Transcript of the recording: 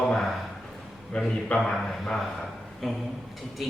มา มันมีประมาณไหนบ้างครับ อือฮึจริง